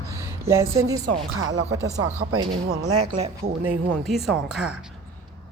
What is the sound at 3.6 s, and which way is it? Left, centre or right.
A woman's voice, centre.